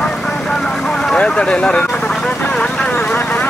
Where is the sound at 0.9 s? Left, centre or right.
Centre.